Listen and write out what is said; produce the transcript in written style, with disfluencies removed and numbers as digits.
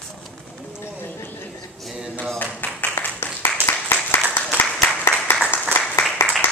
And.